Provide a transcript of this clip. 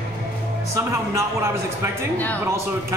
Somehow not what I was expecting, but also it kind